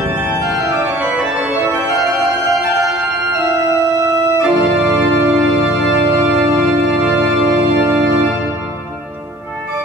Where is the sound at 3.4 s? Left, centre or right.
Right.